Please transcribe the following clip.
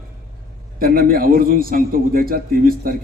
त्यांना मी आवर्जून सांगतो, उद्याच्या 23 तारखेला.